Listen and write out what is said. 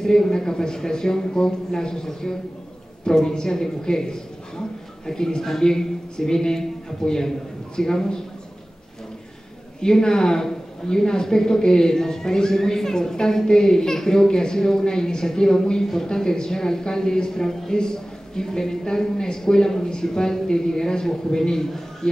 Una capacitación con la Asociación Provincial de Mujeres, ¿no? A quienes también se viene apoyando. Sigamos. Y un aspecto que nos parece muy importante y creo que ha sido una iniciativa muy importante del señor alcalde es implementar una escuela municipal de liderazgo juvenil. Y